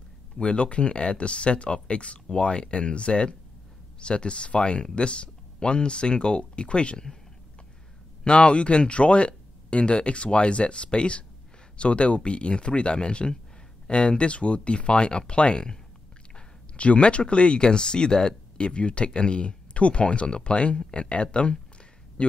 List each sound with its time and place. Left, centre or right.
0.4 s speech: left
8.2 s speech: left
16.7 s speech: left
18.7 s speech: left